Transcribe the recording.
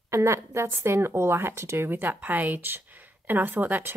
And that's then all I had to do with that page. And I thought that